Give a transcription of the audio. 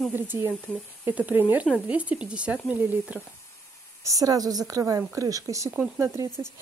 ингредиентами. Это примерно 250 мл. Сразу закрываем крышкой секунд на 30.